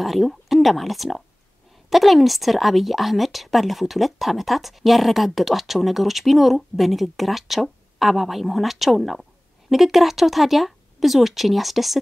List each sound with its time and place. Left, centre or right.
0.0 s speech: centre